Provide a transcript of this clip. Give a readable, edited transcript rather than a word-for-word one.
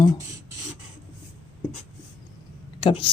กับ